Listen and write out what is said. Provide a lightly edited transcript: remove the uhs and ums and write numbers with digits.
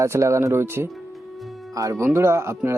গাছ লাগানো রয়েছে। আর বন্ধুরা, আপনারা